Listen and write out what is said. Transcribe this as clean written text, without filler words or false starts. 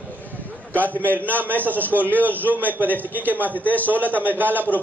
Καθημερινά μέσα στο σχολείο ζούμε εκπαιδευτικοί και μαθητές όλα τα μεγάλα προβλήματα.